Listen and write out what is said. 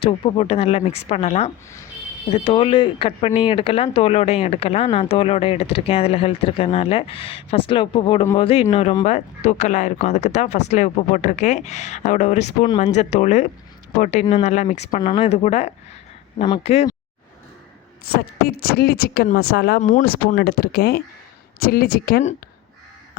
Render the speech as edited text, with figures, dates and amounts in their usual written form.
உப்பு போட்டு நல்லா மிக்ஸ் பண்ணலாம். இது தோல் கட் பண்ணி எடுக்கலாம், தோலோடையும் எடுக்கலாம். நான் தோலோடு எடுத்திருக்கேன், அதில் ஹெல்த் இருக்கிறதுனால. ஃபஸ்ட்டில் உப்பு போடும்போது இன்னும் ரொம்ப தூக்கலாக இருக்கும், அதுக்கு தான் ஃபஸ்ட்டில் உப்பு போட்டிருக்கேன். அதோட ஒரு ஸ்பூன் மஞ்சத்தூள் போட்டு இன்னும் நல்லா மிக்ஸ் பண்ணணும். இது கூட நமக்கு சக்தி chilli chicken masala 3 spoon எடுத்திருக்கேன். Chilli chicken.